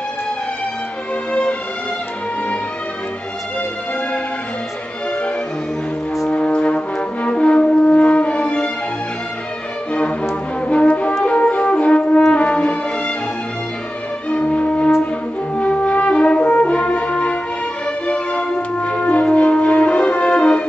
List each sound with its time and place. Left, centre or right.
1.3 s music: left
6.3 s french horn: left
10.7 s music: left
11.2 s flute: left
12.3 s music: left
14.3 s music: left